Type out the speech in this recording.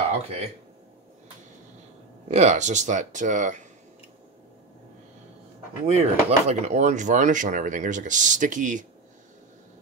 Okay. Yeah, it's just that, weird. It left like an orange varnish on everything. There's like a sticky.